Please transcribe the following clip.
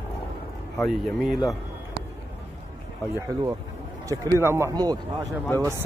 حاجة جميلة، حاجة حلوة. شكرين عم محمود. ماشي يا معلم.